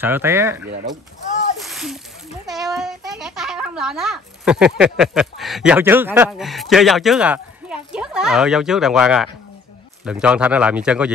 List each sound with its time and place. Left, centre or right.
0.0 s speech: centre
1.6 s a sound: centre
2.4 s a child's voice: centre